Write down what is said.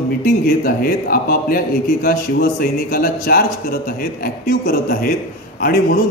Meeting घेत आहेत, आपापल्या एकेका शिवसैनिकाला चार्ज करत आहेत, ॲक्टिव्ह करत आहेत आणि म्हणून.